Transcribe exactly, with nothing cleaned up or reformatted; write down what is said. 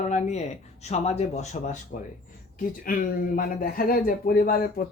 নিয়ে সমাজে বসবাস করে। কিছু মানে দেখা যায় যে পরিবারের।